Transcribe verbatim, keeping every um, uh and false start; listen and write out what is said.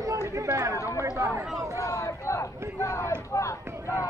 Get the batter. Don't worry about him.